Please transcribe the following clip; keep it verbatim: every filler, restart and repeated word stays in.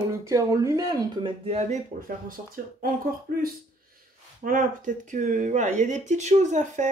Le cœur en lui-même, on peut mettre D A B pour le faire ressortir encore plus. Voilà, peut-être que... Voilà, il y a des petites choses à faire.